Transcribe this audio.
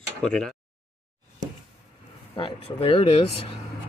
Put it on. Alright, so there it is.